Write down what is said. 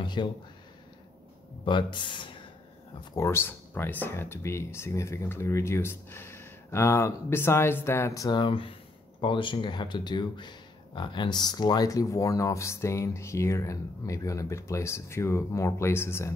Einhell, but of course price had to be significantly reduced. Besides that, polishing I have to do, and slightly worn off stain here and maybe on a bit place, a few more places and